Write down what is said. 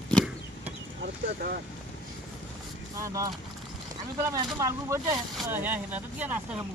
না না, আমি বললাম এত মালগুলো বলছে, হ্যাঁ হ্যাঁ, গিয়ে নাস্তা খাবো।